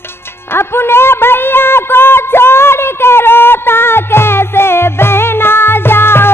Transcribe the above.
अपने भैया को छोड़ के रोता कैसे बहना जाओ।